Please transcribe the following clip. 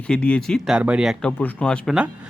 লিখে দিয়েছি, তার বাইরে একটাও প্রশ্ন আসবে না।